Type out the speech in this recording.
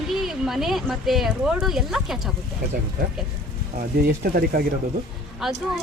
ಮನೆ ಮತ್ತೆ ರೋಡು ಎಲ್ಲ ಕ್ಯಾಚ್ ಆಗುತ್ತೆ. ಕ್ಯಾಚ್ ಆಗುತ್ತೆ. Catch. ಅದು ಎಷ್ಟನೇ ತಾರೀಕು ಆಗಿರೋದು ಅದು? ಅದು.